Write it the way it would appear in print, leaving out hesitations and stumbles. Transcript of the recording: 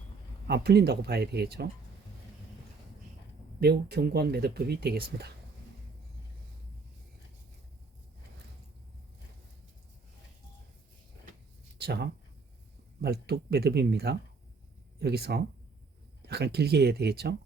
안 풀린다고 봐야 되겠죠. 매우 견고한 매듭법이 되겠습니다. 자, 말뚝 매듭입니다. 여기서 약간 길게 해야 되겠죠.